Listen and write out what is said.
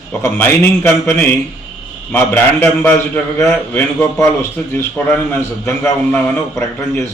ఒక mining company మా brand అంబాసిడర్గా Venugopal వస్తే తీసుకోవడానికి మేము సిద్ధంగా ఉన్నామని ఒక ప్రకటన చేసింది.